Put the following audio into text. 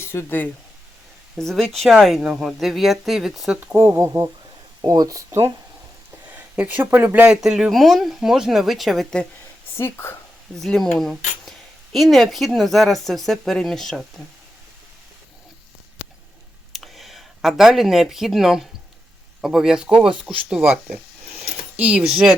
Сюди звичайного 9% оцту. Якщо полюбляєте лимон, можна вичавити сік з лимону. І необхідно зараз це все перемішати. А далі необхідно обов'язково скуштувати. І вже